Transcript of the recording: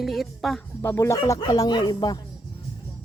Liit pa. Babulaklak pa lang yung iba.